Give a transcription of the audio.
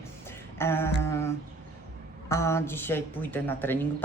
A dzisiaj pójdę na trening.